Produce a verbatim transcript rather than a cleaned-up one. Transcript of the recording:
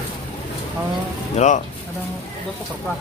Nyalo.